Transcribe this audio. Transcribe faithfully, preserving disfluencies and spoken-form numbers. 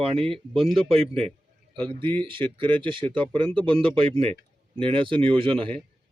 पाणी बंद पाईपने अगदी शेतकऱ्याच्या शेतापर्यंत बंद पाईपने नेण्याचं नियोजन आहे.